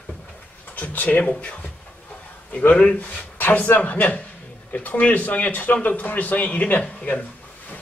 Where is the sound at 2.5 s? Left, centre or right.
Left.